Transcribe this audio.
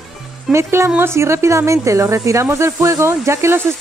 Mezclamos y rápidamente los retiramos del fuego, ya que los